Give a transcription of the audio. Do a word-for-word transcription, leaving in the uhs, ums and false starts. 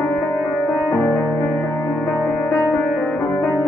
(no speech)